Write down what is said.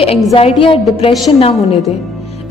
Anxiety या depression ना होने दें।